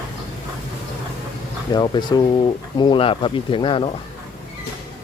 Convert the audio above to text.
เดี๋ยวไปสู่หมูลาบครับอีเถียงหน้าเนาะ